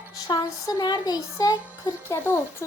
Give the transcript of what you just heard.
Şansı neredeyse 40 ya da 30.